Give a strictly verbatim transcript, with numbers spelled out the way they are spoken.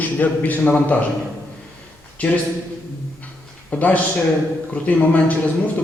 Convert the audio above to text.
Що йде більше навантаження. Через подальший крутий момент через муфту.